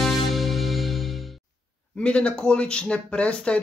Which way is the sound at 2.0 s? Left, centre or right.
Left.